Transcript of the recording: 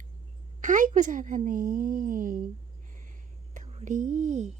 아이고, 잘하네. 도리.